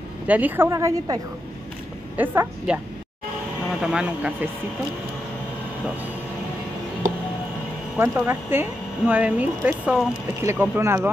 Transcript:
Ya elija una galleta, hijo. ¿Esa? Ya. Vamos a tomar un cafecito. Dos. ¿Cuánto gasté? 9.000 pesos. Es que le compré una dona.